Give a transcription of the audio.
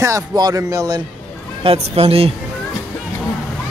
Half watermelon. That's funny.